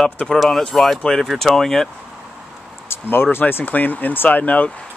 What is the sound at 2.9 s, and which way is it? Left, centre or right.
Speech, left.